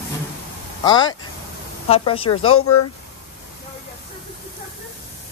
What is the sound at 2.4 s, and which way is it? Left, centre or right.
Speech, left.